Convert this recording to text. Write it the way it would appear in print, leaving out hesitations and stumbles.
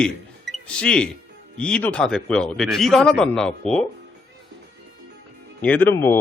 C, E도 다 됐고요. 근데 D가 하나도 안 나왔고 얘들은 뭐.